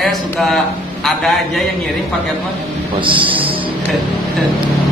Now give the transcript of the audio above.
Saya suka ada aja yang ngirim paket mah. Bos.